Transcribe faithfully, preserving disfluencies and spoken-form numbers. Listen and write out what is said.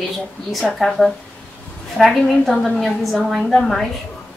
E isso acaba fragmentando a minha visão ainda mais.